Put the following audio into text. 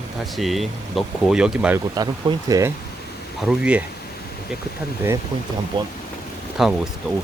다시 넣고 여기 말고 다른 포인트에 바로 위에 깨끗한데 포인트 한번 담아보겠습니다. 오,